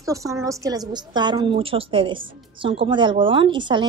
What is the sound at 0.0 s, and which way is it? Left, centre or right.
A woman's voice, centre.